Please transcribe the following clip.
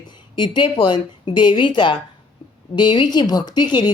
इथे पण देवीची भक्ती केली.